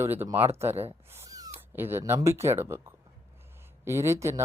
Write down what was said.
ಇದು ಮಾಡ್ತಾರೆ, ಇದು ನಂಬಿಕೆ ಇಡಬೇಕು. ಈ ರೀತಿ.